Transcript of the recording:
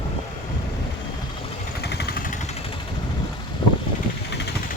(no speech)